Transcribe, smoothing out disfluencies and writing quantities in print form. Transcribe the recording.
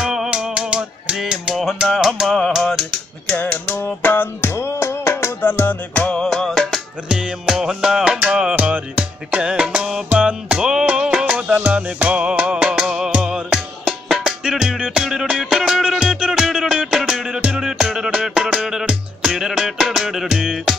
রে মন আমার কেন বান্ধ দালান ঘর, রে মন আমার কেন বান্ধ দালান ঘর।